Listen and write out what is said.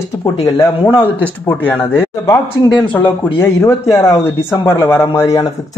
Test போட்டிகளில் மூணாவது test போட்டியானது boxing டேன்னு சொல்லக்கூடிய 26வது டிசம்பர்ல வர மாதிரியான.